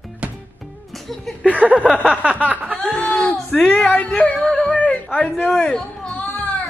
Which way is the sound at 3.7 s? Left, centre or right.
Left.